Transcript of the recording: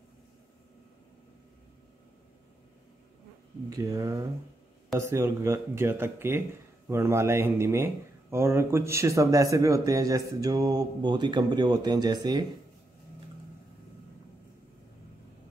ज्ञ से और ज्ञ तक के वर्णमाला है हिंदी में। और कुछ शब्द ऐसे भी होते हैं जैसे जो बहुत ही कम प्रयोग होते हैं, जैसे।